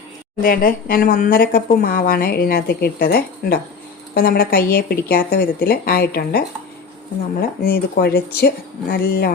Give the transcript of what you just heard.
അതുകൊണ്ട് ഞാൻ 1.5 കപ്പ് മാവാണ് ഇതിനകത്തേക്ക് ഇട്ടത് ഉണ്ടോ. അപ്പോൾ നമ്മുടെ കയ്യെ പിടിക്കാത്ത വിധത്തിൽ ആയിട്ടുണ്ട്. അപ്പോൾ നമ്മൾ ഇനി ഇത് കുഴച്ച് നല്ല.